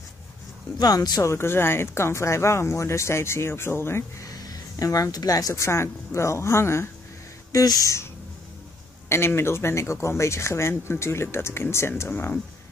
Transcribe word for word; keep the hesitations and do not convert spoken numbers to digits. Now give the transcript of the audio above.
Want, zoals ik al zei, het kan vrij warm worden steeds hier op zolder. En warmte blijft ook vaak wel hangen. Dus, en inmiddels ben ik ook wel een beetje gewend natuurlijk dat ik in het centrum woon.